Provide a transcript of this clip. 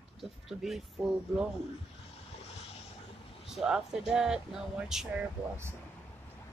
To be full blown. So after that, no more cherry blossom.